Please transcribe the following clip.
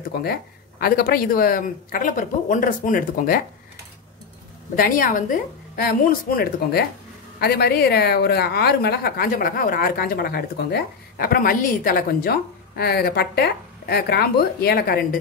எடுத்துக்கோங்க. அதுக்கப்புறம் இது கடலைப்பருப்பு 1.5 ஸ்பூன் எடுத்துக்கோங்க. தனியா வந்து 3 ஸ்பூன் எடுத்துக்கோங்க. அதே மாதிரி ஒரு 6 மிளகா, காஞ்ச மிளகா ஒரு 6 காஞ்ச மிளகா எடுத்துக்கோங்க. அப்புறம் மல்லி தழை கொஞ்சம், பட்டை, கிராம்பு, ஏலக்காய் 2.